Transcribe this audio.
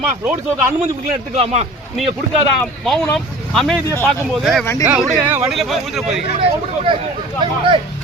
Road ஷோக்கு அனுமதி கொடுக்கலாம் எடுத்துக்கலாமா? நீங்க கொடுக்காத மௌனம் அமைதியை பார்க்கும்போது வண்டியில போய் ஊந்துற போறீங்க.